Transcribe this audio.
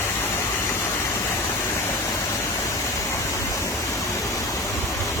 (no speech)